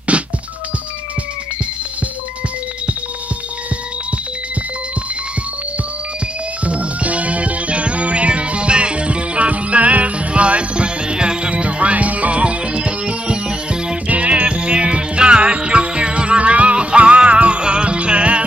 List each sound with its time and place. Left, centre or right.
0.1 s music: right
6.6 s music: right
14.0 s music: right